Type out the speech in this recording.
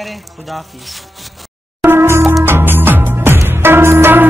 खुदा हाफिज़।